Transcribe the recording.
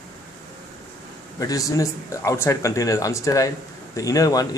But it's in an outside container, unsterile. The inner one